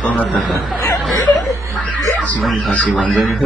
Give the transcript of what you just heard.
떠났다가 지금 다시 완전히.